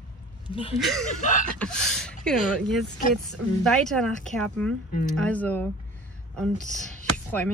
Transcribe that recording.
Genau, jetzt geht's weiter nach Kerpen. Also, und ich freue mich.